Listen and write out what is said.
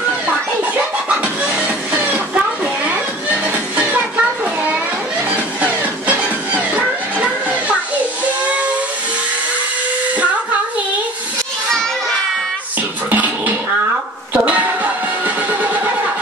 画一圈，高点，再高点，拉拉画一圈，考考你。好，走路。